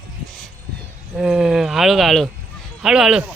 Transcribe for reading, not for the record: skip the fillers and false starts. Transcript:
हळू हळू हळू हळू.